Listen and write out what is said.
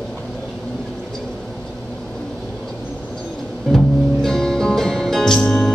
(no speech)